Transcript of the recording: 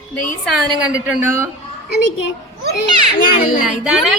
ദേ ഈ സാധനം കണ്ടിട്ടുണ്ടോ? അല്ല, ഇതാണ്.